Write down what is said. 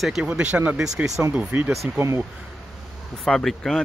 Esse aqui eu vou deixar na descrição do vídeo, assim como o fabricante.